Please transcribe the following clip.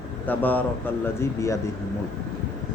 তাবারাকাল্লাজি বিয়াদিহিল মুলক।